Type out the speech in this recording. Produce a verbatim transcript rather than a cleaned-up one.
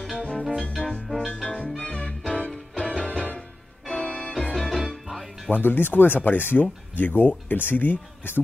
Cuando el disco desapareció, llegó el C D, estuvo